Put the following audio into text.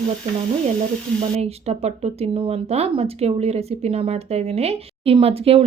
ಇವತ್ತು ನಾನು ಎಲ್ಲರೂ ತುಂಬಾ ಇಷ್ಟಪಟ್ಟು ತಿನ್ನುವಂಥ ಮಜ್ಜಿಗೆ ಹುಳಿ ರೆಸಿಪಿನ ಮಾಡ್ತಾಯಿದ್ದೀನಿ. ಈ ಮಜ್ಜಿಗೆ ಹುಳಿ.